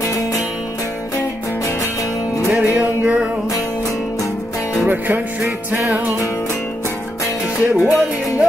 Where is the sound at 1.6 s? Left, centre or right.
Left.